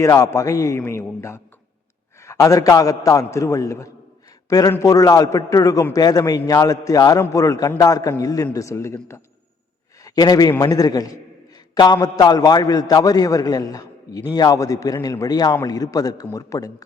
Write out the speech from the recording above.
தீரா பகையையுமே உண்டாக்கும். அதற்காகத்தான் திருவள்ளுவர் பிறன் பொருளால் பெற்றொழுகும் பேதமை ஞாலத்து அறம்பொருள் கண்டார்கண் இல் என்று சொல்லுகின்றார். எனவே மனிதர்களே, காமத்தால் வாழ்வில் தவறியவர்கள் எல்லாம் இனியாவது பிறனில் விழையாமல் இருப்பதற்கு முற்படுங்கள்.